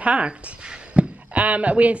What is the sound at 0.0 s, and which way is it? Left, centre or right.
A woman's voice, right.